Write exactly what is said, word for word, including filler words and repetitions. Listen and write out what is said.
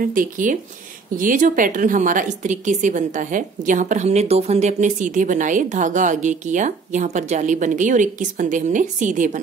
देखिए ये जो पैटर्न हमारा इस तरीके से बनता है। यहाँ पर हमने दो फंदे अपने सीधे बनाए, धागा आगे किया, यहाँ पर जाली बन गई और इक्कीस फंदे हमने सीधे बनाए।